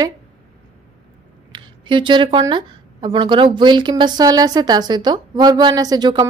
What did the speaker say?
ଫ୍ୟୁଚରରେ କ'ଣ ନା ଆପଣଙ୍କର ୱିଲ୍ କିମ୍ବା ସଲ୍ ଆସେ, ତା ସହିତ ଭର୍ବ ୱାନ୍ ଆସେ। ଯେଉଁ କାମ।